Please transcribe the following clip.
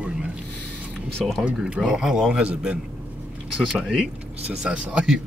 Man. I'm so hungry, bro. Bro, how long has it been? Since I ate? Since I saw you.